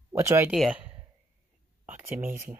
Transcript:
What's your idea? Oh, it's amazing.